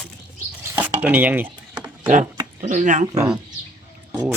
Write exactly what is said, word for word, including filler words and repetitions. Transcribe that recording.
ตัวนี้ยังนี่โอ้ ตัวหยัง โอ้